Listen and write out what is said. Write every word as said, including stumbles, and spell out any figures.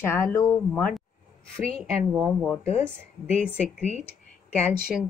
Shallow mud, free and warm waters. They secrete calcium.